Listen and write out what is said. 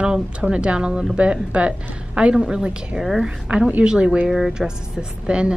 I'll tone it down a little bit, but I don't really care. I don't usually wear dresses this thin.